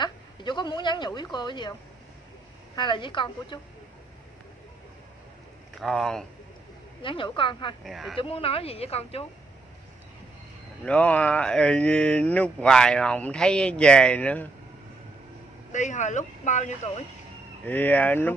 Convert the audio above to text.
Thì chú có muốn nhắn nhủ với cô cái gì không? Hay là với con của chú? Con. Nhắn nhủ con thôi. Dạ. Thì chú muốn nói gì với con chú? Nó đi nước ngoài mà không thấy về nữa. Đi hồi lúc bao nhiêu tuổi? Thì nó.